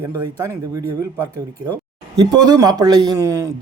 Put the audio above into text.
என்பதைத்தான் இந்த வீடியோவில் பார்க்கவிருக்கிறோம். இப்போது மாப்பிள்ளையின்